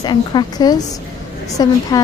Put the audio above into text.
And crackers, £7.